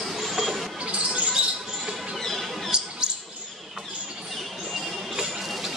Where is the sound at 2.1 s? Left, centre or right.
Centre.